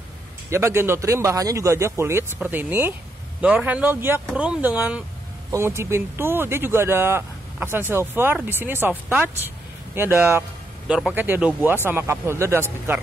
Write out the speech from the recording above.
Ya, bagian door trim bahannya juga dia kulit seperti ini. Door handle dia chrome dengan pengunci pintu, dia juga ada aksen silver, di sini soft touch. Ini ada door pocket ya dua buah sama cup holder dan speaker.